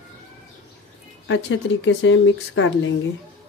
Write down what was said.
अच्छे तरीके से मिक्स कर लेंगे।